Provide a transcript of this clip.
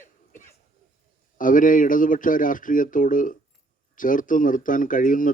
അവരെ ഇടതുപക്ഷ രാഷ്ട്രീയത്തോട് ചേർത്ത് നിർത്താൻ കഴിയുന്ന.